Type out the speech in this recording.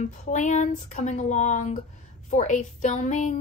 Plans coming along for a filming.